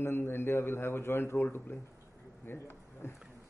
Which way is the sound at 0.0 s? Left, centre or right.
Left.